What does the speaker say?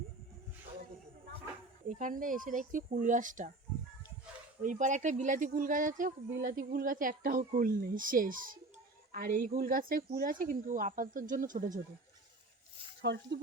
এখানটায় এসে দেখছি কুল গাছটা, ওই পারে একটা বিলাতি কুল গাছ আছে, বিলাতি কুল গাছে একটাও কুল নেই, শেষ। আর এই কুল গাছটায় কুল আছে, কিন্তু আপাততর জন্য ছোট ছোট। সরস্বতী।